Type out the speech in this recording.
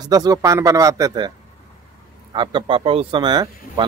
10-10 गो पान बनवाते थे आपका पापा उस समय।